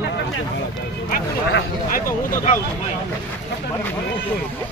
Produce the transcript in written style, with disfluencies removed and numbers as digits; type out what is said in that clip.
આ તો હું તો થાઉં છું.